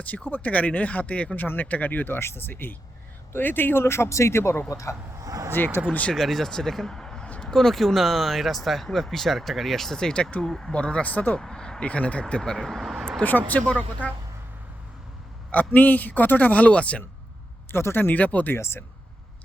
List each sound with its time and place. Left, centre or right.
0.0 s speech: left
1.4 s speech: left
2.1 s speech: left
4.7 s speech: left
5.6 s speech: left
6.1 s speech: centre
11.0 s speech: left
11.3 s speech: centre
12.4 s speech: centre
13.2 s speech: left
15.5 s speech: left
17.7 s speech: left
18.1 s speech: left
18.5 s speech: left